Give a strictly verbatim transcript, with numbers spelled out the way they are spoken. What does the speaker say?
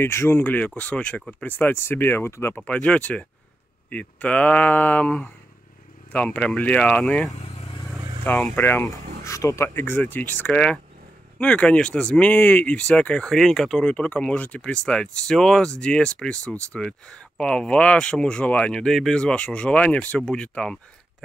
Джунгли кусочек. Вот представьте себе, вы туда попадете, и там, там прям лианы, там прям что-то экзотическое. Ну и, конечно, змеи и всякая хрень, которую только можете представить. Все здесь присутствует по вашему желанию. Да и без вашего желания все будет там.